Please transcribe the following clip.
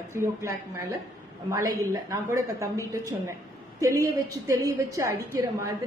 3 o'clock மேல மழை இல்லை. நான் கூட இப்ப தம்பிகிட்ட சொன்னேன், தெளிய வச்சு தெளிய வச்சு அடிக்கிற மாதிரி.